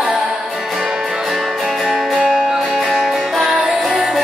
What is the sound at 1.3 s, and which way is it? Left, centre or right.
Music, centre.